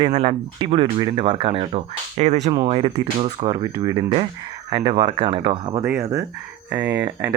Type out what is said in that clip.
നല്ല അടിപൊളി ഒരു വീടിന്റെ വർക്കാണ് കേട്ടോ. ഏകദേശം 3200 സ്ക്വയർ ഫീറ്റ് വീടിന്റെ അതിന്റെ വർക്കാണ് കേട്ടോ. അപ്പോൾ അതേ അത് അതിന്റെ.